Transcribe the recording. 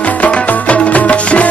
(no speech)